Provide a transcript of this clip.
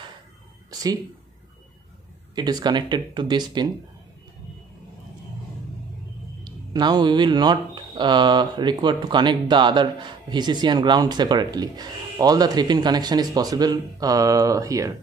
See, it is connected to this pin. Now we will not require to connect the other VCC and ground separately. All the 3-pin connection is possible here.